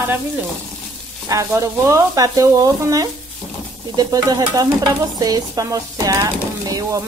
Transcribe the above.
Maravilhoso. Agora eu vou bater o ovo, né? E depois eu retorno pra vocês pra mostrar o meu.